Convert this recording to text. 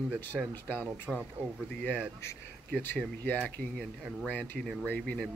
That sends Donald Trump over the edge, gets him yakking and ranting and raving and